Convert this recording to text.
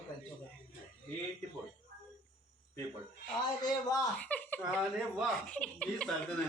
Beautiful people. അരേ വാ. അരെ വാ, ഈ സ്ഥലത്ത്.